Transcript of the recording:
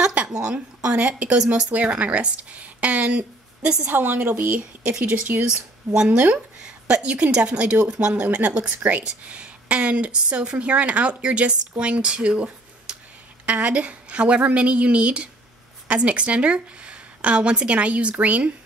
Not that long on it. It goes most of the way around my wrist. And this is how long it'll be if you just use one loom, but you can definitely do it with one loom and it looks great. And so from here on out, you're just going to add however many you need as an extender. Once again, I use green.